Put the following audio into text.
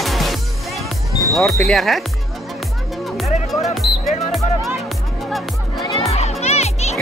और प्लेयर है।